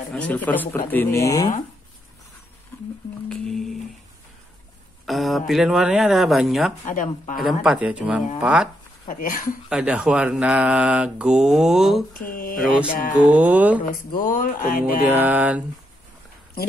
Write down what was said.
Nah, silver seperti ini. Ya. Oke. Pilihan warnanya ada banyak. Ada empat. Ada empat ya, cuma empat. Empat ya. Ada warna gold, rose gold, rose gold, kemudian ini.